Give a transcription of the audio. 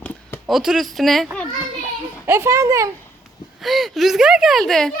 Otur üstüne. Efendim. Rüzgar geldi.